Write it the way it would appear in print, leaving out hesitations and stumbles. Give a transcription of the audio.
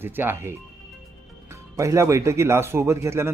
आहे. पहिल्या बैठकीला सोबत घेतल्यानंतर.